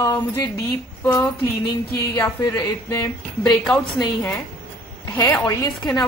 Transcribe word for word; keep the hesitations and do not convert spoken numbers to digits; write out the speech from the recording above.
मुझे deep cleaning की या फिर इतने ब्रेकआउट्स नहीं है। है ऑयली स्किन।